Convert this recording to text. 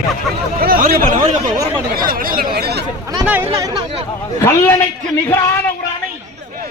கல்லணைக்கு நிகரான ஒரு அணை.